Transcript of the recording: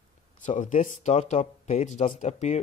So if this startup page doesn't appear,